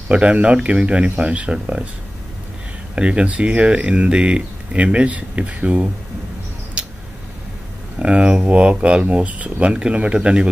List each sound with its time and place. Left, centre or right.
0.1 s speech: right
3.0 s speech: centre
8.0 s speech: centre
9.7 s a man's voice: centre